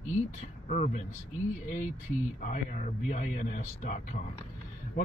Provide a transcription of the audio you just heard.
Eat Irvins, EATIRVINS.com. What